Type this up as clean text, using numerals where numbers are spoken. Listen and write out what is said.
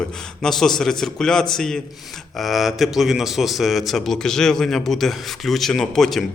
Насоси рециркуляції, теплові насоси, це блоки живлення буде включено. Потім.